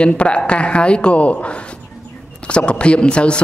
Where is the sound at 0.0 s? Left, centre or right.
Left.